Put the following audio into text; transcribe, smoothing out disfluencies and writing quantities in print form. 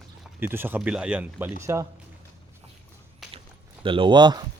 Dito sa kabila, ayan. Bali isa, dalawa.